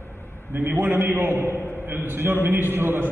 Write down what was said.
De mi buen amigo, el señor ministro de